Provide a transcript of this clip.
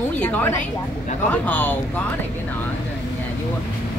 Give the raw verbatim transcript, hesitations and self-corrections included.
Muốn gì có đấy, có hồ, có này cái nọ, nhà vua.